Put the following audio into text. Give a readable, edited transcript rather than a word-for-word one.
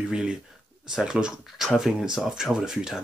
Really psychological. Traveling and stuff. I've traveled a few times.